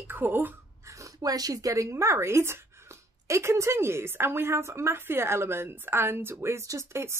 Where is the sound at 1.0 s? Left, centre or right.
Right.